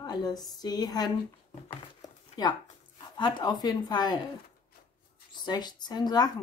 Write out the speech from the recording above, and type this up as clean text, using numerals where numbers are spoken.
Alles sehen. Ja, hat auf jeden Fall 16 Sachen.